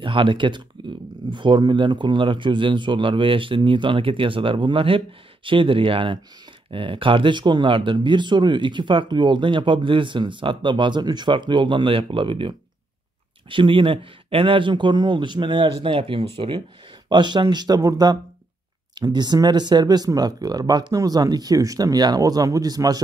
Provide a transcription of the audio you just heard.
Hareket formüllerini kullanarak çözülen sorular veya işte Newton hareket yasaları, bunlar hep şeydir yani. Kardeş konulardır. Bir soruyu iki farklı yoldan yapabilirsiniz. Hatta bazen üç farklı yoldan da yapılabiliyor. Şimdi yine enerjim korunumu olduğu için ben enerjiden yapayım bu soruyu. Başlangıçta burada cisimleri serbest mi bırakıyorlar? Baktığımız zaman 2'ye 3 değil mi? Yani o zaman bu cisim aşağı